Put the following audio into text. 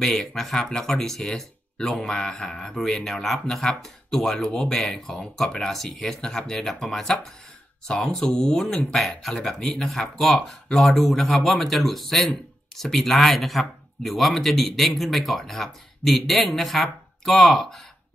บรกนะครับแล้วก็ retest ลงมาหาบริเวณแนวรับนะครับ ตัว lower band ของกรอบเวลา 4H นะครับในระดับประมาณสัก 2018 อะไรแบบนี้นะครับ ก็รอดูนะครับว่ามันจะหลุดเส้น speed line นะครับ หรือว่ามันจะดีดเด้งขึ้นไปก่อนนะครับ ดีดเด้งนะครับ ก็